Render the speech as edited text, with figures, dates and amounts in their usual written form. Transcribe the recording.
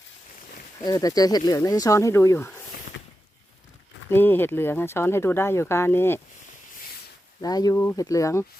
เออแต่เจอเห็ดเหลืองนะจะช้อนให้ดูอยู่ นี่เห็ดเหลืองอะช้อนให้ดูได้อยู่ค่ะนี่ ได้อยู่เห็ดเหลือง